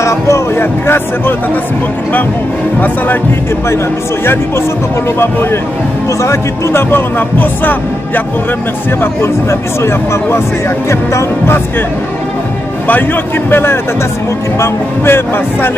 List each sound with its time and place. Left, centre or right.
0.0 s speech: left
0.6 s speech: left
3.6 s speech: left
9.0 s speech: left
12.8 s speech: left